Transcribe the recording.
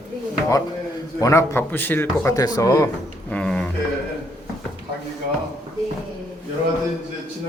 워낙 바쁘실 것 같아서. 이렇게 가기가 여러 가지 이제.